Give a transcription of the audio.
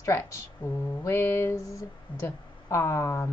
Stretch. Wisdom.